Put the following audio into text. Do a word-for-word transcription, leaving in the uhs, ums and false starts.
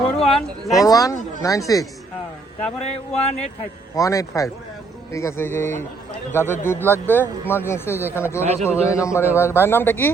Four one Four one nine six. তারপরে one eight five. One eight five. ঠিক আছে, এই যে এই যাদের দুধ লাগবে ইমার্জেন্সি, যেখানে যোগাযোগ করবেন এই নাম্বারে। ভাই- ভাইয়ের নামটা কি?